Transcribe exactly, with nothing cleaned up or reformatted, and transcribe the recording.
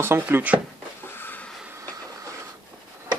Сам ключ.